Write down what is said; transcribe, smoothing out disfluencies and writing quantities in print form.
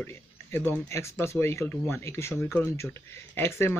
এবং x plus y equal to 1 একটি সমীকরণ জোট। এক্স এর মান।